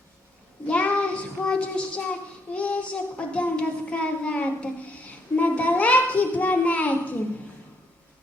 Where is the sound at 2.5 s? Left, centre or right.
Left.